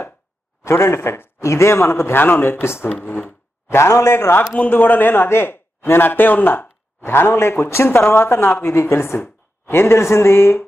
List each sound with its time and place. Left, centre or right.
0.7 s a man's voice: left
4.6 s a man's voice: left
8.6 s a man's voice: left